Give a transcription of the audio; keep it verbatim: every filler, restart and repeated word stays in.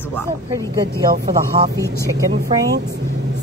Well. It's a pretty good deal for the Hoffy chicken franks.